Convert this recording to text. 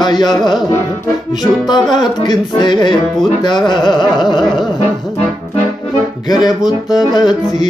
Ai ajutat când se putea, greutății.